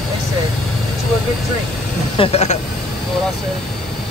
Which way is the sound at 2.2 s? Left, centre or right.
Centre.